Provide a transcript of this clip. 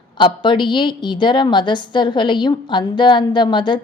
அப்படியே இதர மதஸ்தர்களையும் அந்த அந்த மதத்தில்.